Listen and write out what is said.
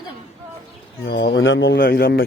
Ya önemli olan eğlenmek.